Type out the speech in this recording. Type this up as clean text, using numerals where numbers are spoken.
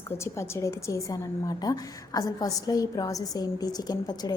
తీసుకొచ్చి పచ్చడి అయితే చేశాను అనమాట. అసలు ఫస్ట్లో ఈ ప్రాసెస్ ఏంటి, చికెన్ పచ్చడి.